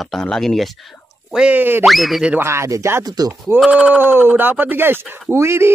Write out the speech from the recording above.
Tangan lagi nih guys. Wih, wah dia jatuh tuh. Wow, dapat nih guys. Widih.